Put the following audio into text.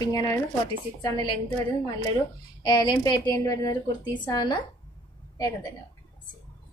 ഇങ്ങനെ വരുന്നത് 46 ആണ് ലെങ്ത് വരുന്നത്. നല്ലൊരു ഏലയും പേറ്റേനിൽ വരുന്ന ഒരു കുർത്തീസാണ്. വേഗം തന്നെ.